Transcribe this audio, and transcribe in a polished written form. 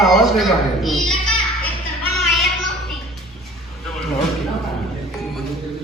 आवाज लय भारी आहे. ओके.